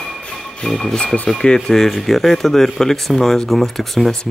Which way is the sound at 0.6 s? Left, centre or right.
Left.